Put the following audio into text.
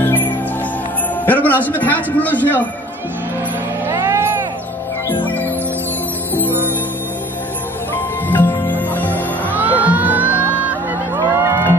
여러분 아시면 다 같이 불러주세요.